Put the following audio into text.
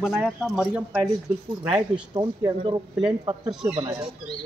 बनाया था। मरियम पैलेस बिल्कुल रेड स्टोन के अंदर और प्लेन पत्थर से बनाया था।